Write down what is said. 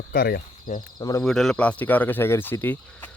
ഒക്കെ അറിയാം. നമ്മുടെ വീടുകളിൽ പ്ലാസ്റ്റിക് കവറൊക്കെ ശേഖരിച്ചിട്ട്.